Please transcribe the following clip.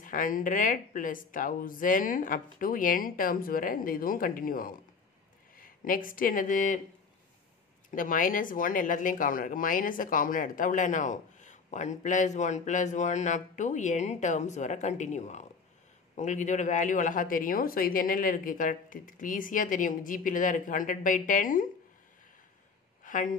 100 plus 1000 up to n terms வரை இந்த இதுவும் கண்டினியூ ஆகும். நெக்ஸ்ட் என்னது? இந்த மைனஸ் ஒன் எல்லாத்துலேயும் காமனாக இருக்குது. மைனஸை காமனாக எடுத்தால் உள்ள என்ன ஆகும்? 1 plus 1 plus 1 up to n terms வரை கண்டினியூ ஆகும். உங்களுக்கு இதோட வேல்யூ அழகாக தெரியும். ஸோ இது என்னென்ன இருக்குது? கரெக்ட், ஈஸியாக தெரியும். ஜிபியில் தான் இருக்குது. 100 by 10.